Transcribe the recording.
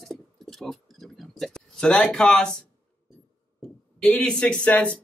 12, 6. So that costs 86 cents.